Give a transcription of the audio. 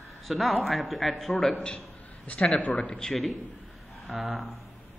So now I have to add product, standard product actually.